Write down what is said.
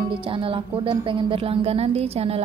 Di channel aku dan pengen berlangganan di channel.